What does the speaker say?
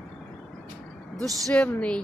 Душевные.